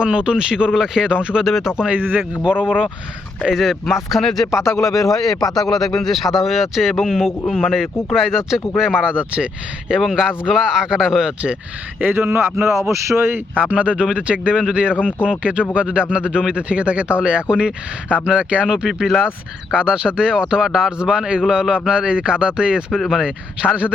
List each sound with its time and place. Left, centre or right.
0.0 s speech: right
1.1 s speech: right
1.9 s speech: right
2.4 s speech: right
3.5 s speech: centre; by 9.5 s right
10.1 s speech: centre
12.1 s speech: right
13.6 s speech: right; by 19.3 s centre
19.7 s speech: right
21.0 s speech: right
22.9 s speech: centre
23.2 s speech: right